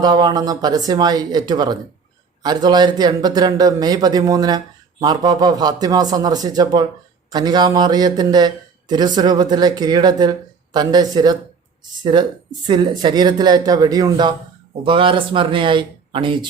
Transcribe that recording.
മാതാവാണെന്ന് പരസ്യമായി ഏറ്റുപറഞ്ഞു. 1982 മെയ് 13-ന് മാർപ്പാപ്പ ഫാത്തിമ സന്ദർശിച്ചപ്പോൾ കന്യകാമറിയത്തിന്റെ തിരുസ്വരൂപത്തിലെ കിരീടത്തിൽ തന്റെ ശരീരത്തിലേറ്റ വെടിയുണ്ട ഉപകാരസ്മരണയായി അണിയിച്ചു.